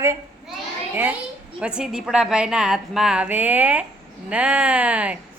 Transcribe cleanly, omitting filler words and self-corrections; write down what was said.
હે? પછી દીપડાભાઈના હાથમાં આવે નહીં.